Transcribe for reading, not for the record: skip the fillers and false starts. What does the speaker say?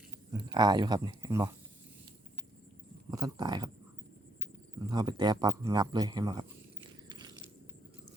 อาอยู่ครับนี่เห็นบ่ บ่ทันตายครับ เราไปแตะปั๊บงับเลยเห็นบ่ครับ